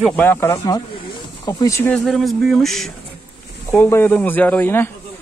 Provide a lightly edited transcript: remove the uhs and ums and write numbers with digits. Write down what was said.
Yok, bayağı karartma var. Kapı içi gözlerimiz büyümüş. Kol dayadığımız yerde yine.